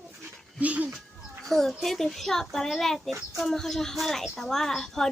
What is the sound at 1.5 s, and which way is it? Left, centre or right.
A woman's voice, centre.